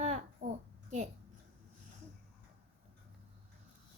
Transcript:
หกเจ็ด